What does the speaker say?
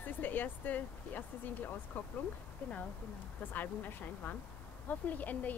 Das ist die erste Single-Auskopplung. Genau. Das Album erscheint wann? Hoffentlich Ende.